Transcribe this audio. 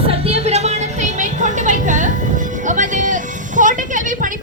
சத்திய பிரமாணத்தை மேற்கொண்டு வைக்க எமது கோட்டக்கல்வி.